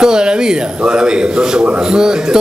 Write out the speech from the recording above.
Toda la vida. Toda la vida. Entonces, bueno,